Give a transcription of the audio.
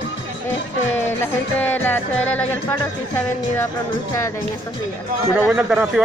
La gente de la ciudad de Eloy Alfaro sí se ha venido a pronunciar en estos días. Una buena alternativa.